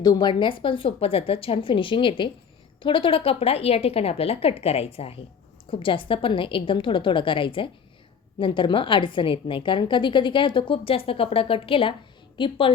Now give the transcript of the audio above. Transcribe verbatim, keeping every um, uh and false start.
दुमडण्यास पण सोपं जातं, छान फिनिशिंग येते. थोडं थोडं कपडा या ठिकाणी आपल्याला कट करायचा आहे, खूप जास्त पण नाही, एकदम थोडं थोडं करायचं आहे, नंतर मग अडचण येत नाही. कारण कधी कधी काय होतं, खूप जास्त कपडा कट केला की पल.